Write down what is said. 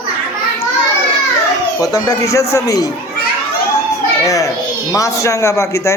প্রথমটা কিসের ছবি? হ্যাঁ, মাছরাঙা পাখি, তাই।